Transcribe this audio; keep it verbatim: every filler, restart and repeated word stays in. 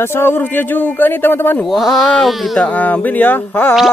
Saurusnya juga nih teman-teman. Wow, kita ambil ya.